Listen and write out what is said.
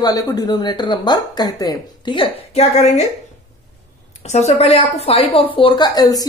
वाले को denominator number कहते हैं। ठीक है, क्या करेंगे, सबसे पहले आपको 5 और 4 का